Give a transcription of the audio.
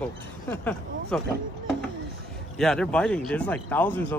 It's okay. Yeah, they're biting. There's like thousands of.